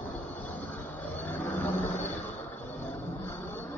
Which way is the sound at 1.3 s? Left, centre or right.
Left.